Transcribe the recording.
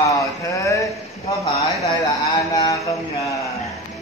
Thế có phải đây là Anna không nhờ?